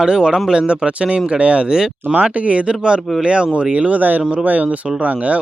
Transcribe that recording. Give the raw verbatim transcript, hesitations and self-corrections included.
மாடு உடம்புல எந்த பிரச்சனையும் கிடையாது. இந்த மாட்டுக்கு எதிர்பார்ப்பு விலையை அவங்க ஒரு எழுபதாயிரம் ரூபாய் வந்து சொல்கிறாங்க.